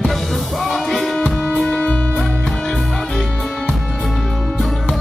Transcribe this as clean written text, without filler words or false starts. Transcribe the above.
Everybody,